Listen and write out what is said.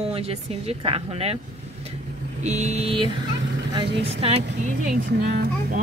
Longe, assim, de carro, né? E a gente tá aqui, gente, na...